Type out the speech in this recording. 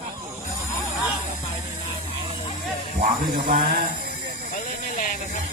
ขวาขึ้นกันมา เขาเล่นไม่แรงนะครับ